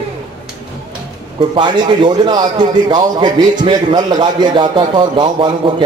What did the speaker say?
कोई पानी की योजना आती थी, गांव के बीच में एक नल लगा दिया जाता था और गांव वालों को।